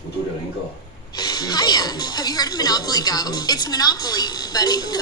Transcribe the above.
Hiya! Have you heard of Monopoly Go? It's Monopoly, but it